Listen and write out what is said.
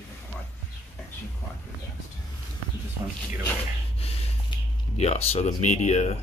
Actually quite relaxed. He just wants to get away. Yeah, so the media.